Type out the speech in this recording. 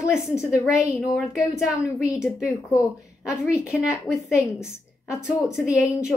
Listen to the rain, or I'd go down and read a book, or I'd reconnect with things. I'd talk to the angels.